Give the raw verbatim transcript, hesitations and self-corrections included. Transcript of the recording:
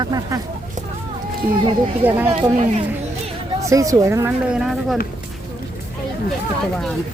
นะคะ นี่มีรูปพญานาคก็มีนะ สวยๆทั้งนั้นเลยนะทุกคน อืมก็จะวาง